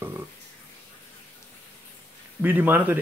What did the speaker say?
Beli di mana tuh?